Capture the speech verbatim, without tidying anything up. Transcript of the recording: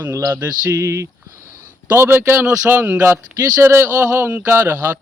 বাংলাদেশি। তবে কেন সংঘাত, কিসের অহংকার হাত?